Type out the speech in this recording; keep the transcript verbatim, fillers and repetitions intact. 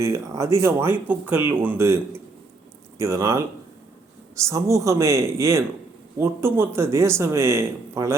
அதிக வாய்ப்புகள் உண்டு. இதனால் சமூகமே, ஏன் ஒட்டுமொத்த தேசமே பல.